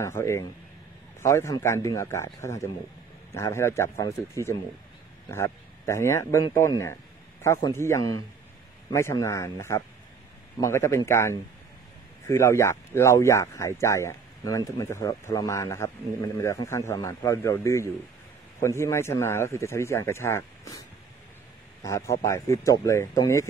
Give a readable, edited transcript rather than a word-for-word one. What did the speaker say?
ของเขาเอง เขาจะทำการดึงอากาศเข้าทางจมูกนะครับ ให้เราจับความรู้สึกที่จมูกนะครับ แต่ทีเนี้ยเบื้องต้นเนี่ย ถ้าคนที่ยัง ไม่ชำนาญนะครับ มันก็จะเป็นการ คือเราอยากหายใจอ่ะมันจะทรมานนะครับ มันจะค่อนข้างทรมานเพราะเราดื้ออยู่ คนที่ไม่ชำนาญก็คือจะใช้วิธีการกระชาก นะครับเข้าไปคือจบเลย ตรงนี้